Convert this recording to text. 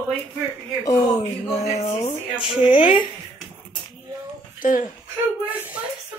Wait for here. Oh, you go get no. The.